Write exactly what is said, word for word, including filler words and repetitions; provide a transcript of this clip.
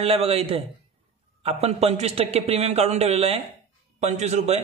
बघा इथे आपण पंचवीस टक्के प्रीमियम काढून ठेवलेला आहे, पंचवीस रुपये.